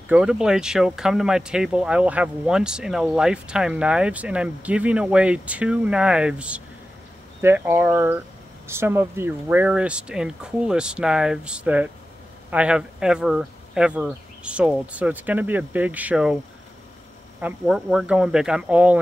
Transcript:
Go to Blade Show, come to my table. I will have once in a lifetime knives, and I'm giving away 2 knives that are some of the rarest and coolest knives that I have ever, ever sold. So it's going to be a big show. We're going big. I'm all